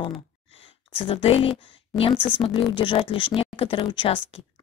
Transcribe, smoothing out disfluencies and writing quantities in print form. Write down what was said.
В цитадели немцы смогли удержать лишь некоторые участки.